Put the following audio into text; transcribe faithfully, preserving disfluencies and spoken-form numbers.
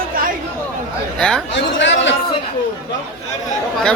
হ্যাঁ।